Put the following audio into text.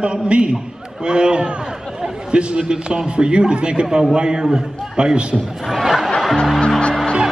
About me? Well, this is a good song for you to think about why you're by yourself.